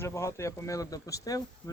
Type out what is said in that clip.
Дуже багато я помилок допустив.